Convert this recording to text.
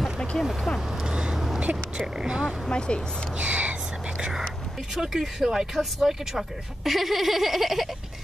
My camera, come on. Picture. Not my face. Yes, a picture. A trucker, so I cuss like a trucker.